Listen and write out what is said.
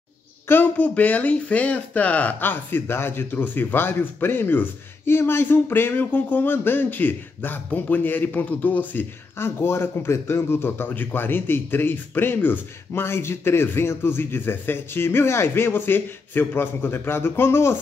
Campo Belo em festa! A cidade trouxe vários prêmios e mais um prêmio com o comandante da Bomboniere Ponto Doce, agora completando o total de 43 prêmios, mais de 317 mil reais. Venha você, seu próximo contemplado conosco!